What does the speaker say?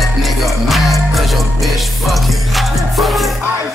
Nigga mad 'cause your bitch fucking. Fuck it.